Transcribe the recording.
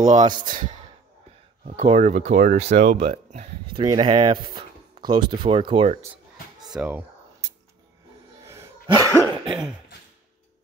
Lost a quarter of a quart or so, but 3.5, close to 4 quarts. So.